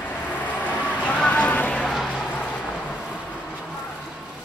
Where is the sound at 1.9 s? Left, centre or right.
Centre.